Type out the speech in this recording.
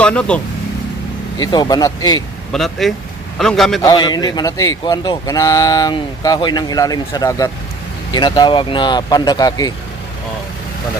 Ano to? Ito, banat E. Banat eh? Anong gamit ng banat Ay, hindi eh? Banat E. Kuan to, kanang kahoy ng ilalim sa dagat. Tinatawag na pandakaki. Oh,